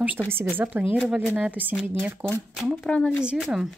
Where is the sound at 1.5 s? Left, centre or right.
Right.